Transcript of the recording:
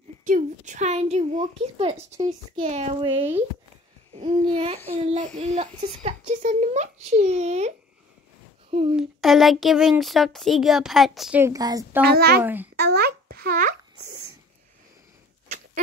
To try and do walkies, but it's too scary. Yeah, and I like lots of scratches under my chin. I like giving Soxy girl pets too, guys. Don't worry. I like pets.